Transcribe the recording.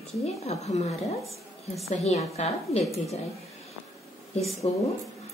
देखिए अब हमारा यह सही आकार लेते जाए। इसको।